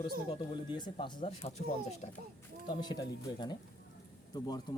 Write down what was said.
প্রশ্নে কত বলে দিয়েছে? 5750 টাকা। তো আমি সেটা লিখবো এখানে। তো বর্তমান।